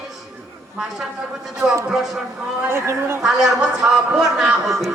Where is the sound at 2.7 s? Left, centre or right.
Right.